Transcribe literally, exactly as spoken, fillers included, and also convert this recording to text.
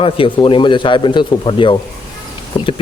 ห้าสี่ศูนย์นี้มันจะใช้เป็นเครื่องสูบพอร์ตเดียว ผมจะ